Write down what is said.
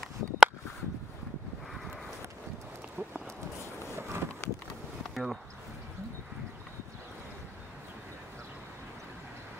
يلا.